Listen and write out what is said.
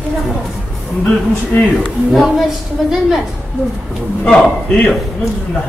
ندير لكم شي ايو. لا ماشي مازال ماشي. ايو.